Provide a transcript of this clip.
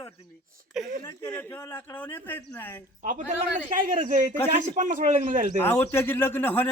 तुम्ही लग्न केल्याशिवाय लाकडावर नेता येत नाही. आपण त्या लग्नाची काय गरज आहे? त्याची अशी 50 वेळा लग्न झालं ते. अहो, त्याची लग्न होण्या.